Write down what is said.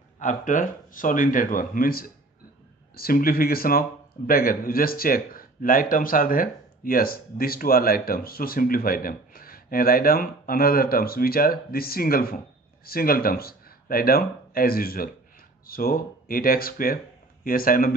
After solving that one, means simplification of bracket, you just check like terms are there. Yes, these two are like terms, so simplify them and write down another terms which are the single form, single terms, write down as usual. So 8x square, here sin of